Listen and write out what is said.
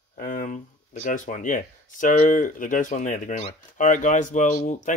The ghost one, yeah. So, the ghost one there, the green one. Alright, guys, well, thanks.